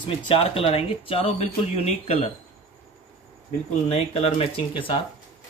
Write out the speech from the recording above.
इसमें 4 कलर आएंगे, चारों बिल्कुल यूनिक कलर, बिल्कुल नए कलर मैचिंग के साथ।